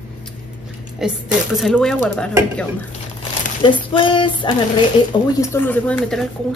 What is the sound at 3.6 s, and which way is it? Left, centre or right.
Female singing, centre.